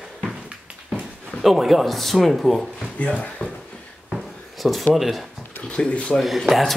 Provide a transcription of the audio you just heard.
Oh my god, it's a swimming pool. Yeah. So it's flooded. Completely flooded. That's